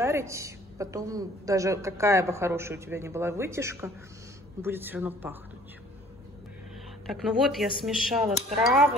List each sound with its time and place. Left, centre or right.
0.0 s a woman's voice: centre
7.1 s speech: centre